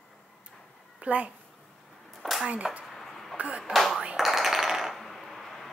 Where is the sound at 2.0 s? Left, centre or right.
Centre.